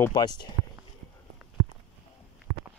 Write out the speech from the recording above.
Упасть.